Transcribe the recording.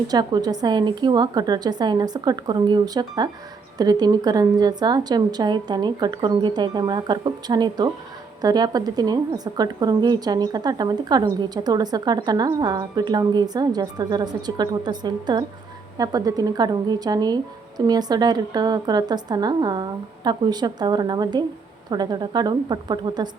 चाकूच्या साहाय्याने किंवा कटरच्या साहाय्याने असं कट करून घेऊ शकता. तर इथे मी करंजाचा चमचा आहे त्याने कट करून घेत आहे, त्यामुळे आकार खूप छान येतो. तर या पद्धतीने असं कट करून घ्यायचं आणि एका ताटामध्ये काढून घ्यायच्या. थोडंसं काढताना पीठ लावून घ्यायचं, जास्त जर असं चिकट होत असेल तर या पद्धतीने काढून घ्यायचे. आणि तुम्ही असं डायरेक्ट करत असताना टाकू शकता वरणामध्ये, थोड्या थोड्या काढून पटपट होत असतं.